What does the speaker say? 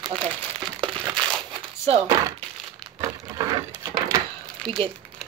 Okay. So, we get